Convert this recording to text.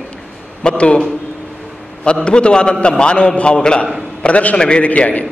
ಮತ್ತು ಅದ್ಭುತವಾದಂಥ ಮಾನವ ಭಾವಗಳ ಪ್ರದರ್ಶನ ವೇದಿಕೆಯಾಗಿ.